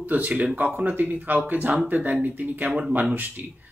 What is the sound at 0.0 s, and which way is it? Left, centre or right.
Speech, right.